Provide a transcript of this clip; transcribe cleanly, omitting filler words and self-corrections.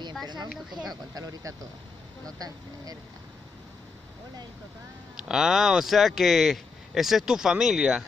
Bien, pero no te pongas a contarlo ahorita todo. No tan cerca. Hola, el papá. Ah, o sea que esa es tu familia.